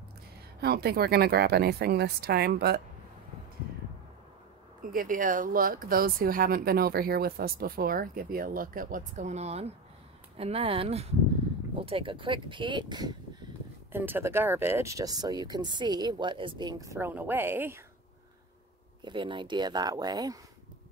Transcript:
I don't think we're going to grab anything this time, but give you a look, those who haven't been over here with us before, give you a look at what's going on. And then we'll take a quick peek into the garbage just so you can see what is being thrown away. Give you an idea that way.